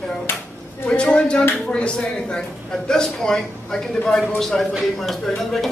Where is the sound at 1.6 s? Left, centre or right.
Centre.